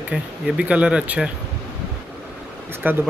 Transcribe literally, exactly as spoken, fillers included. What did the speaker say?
देखें, ये भी कलर अच्छा है। इसका दुपट्टा।